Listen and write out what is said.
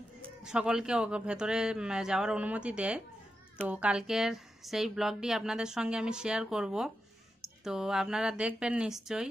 সকলকে ভেতরে যাওয়ার অনুমতি দেয়। তো কালকের সেই ব্লগটি আপনাদের সঙ্গে আমি শেয়ার করব, তো আপনারা দেখবেন নিশ্চয়ই।